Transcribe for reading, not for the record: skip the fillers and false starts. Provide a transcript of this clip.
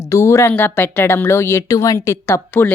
దూరంగా పెట్టడంలో ఎటువంటి తప్పు.